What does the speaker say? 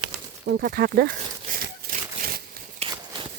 เบิ่งคักๆเด้อ